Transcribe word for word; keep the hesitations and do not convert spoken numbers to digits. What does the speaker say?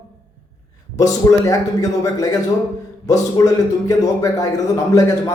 ಬಸ್ಸುಗಳಲ್ಲಿ ಯಾಕೆ ತುಂಬ್ಕೊಂಡು ಹೋಗ್ಬೇಕು ಲಗೇಜು? ಬಸ್ಸುಗಳಲ್ಲಿ ತುಂಬ್ಕೊಂಡು ಹೋಗ್ಬೇಕಾಗಿರೋದು ನಮ್ಮ ಲಗೇಜ್.